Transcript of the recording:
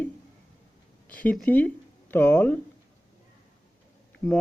ক্ষিতিতল।